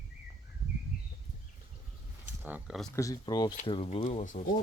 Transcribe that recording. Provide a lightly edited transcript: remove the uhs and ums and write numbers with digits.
Так, а розкажіть про обстріли. Були у вас обстріли?